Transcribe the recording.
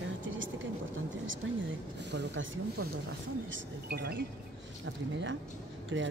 Característica importante en España de colocación por dos razones del coro ahí. La primera, crear